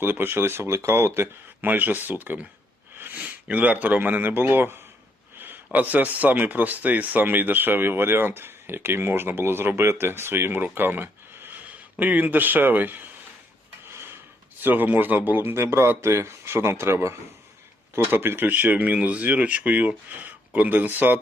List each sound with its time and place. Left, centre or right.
0.0 s speech: right
1.6 s speech: right
5.7 s speech: right
11.6 s speech: right
13.9 s a sound: right
14.6 s speech: right
18.0 s speech: right